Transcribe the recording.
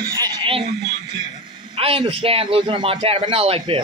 And I understand losing to Montana, but not like this.